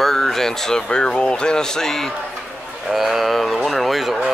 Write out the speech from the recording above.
Burgers in Sevierville, Tennessee. The Wandering Weasel.